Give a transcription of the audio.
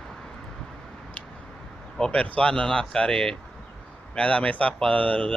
O persoană, na, care mi-a dat mesaj pe